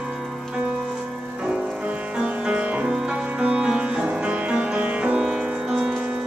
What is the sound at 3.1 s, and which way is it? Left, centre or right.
Music, right.